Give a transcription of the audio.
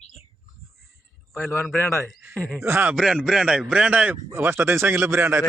पहिलवान brand आहे. हा, brand आहे, ब्रँड आहे. वाजता त्यांनी सांगितलं ब्रँड आहे.